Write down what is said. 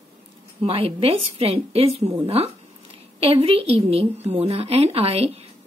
My best friend is Mona. Every evening, Mona and I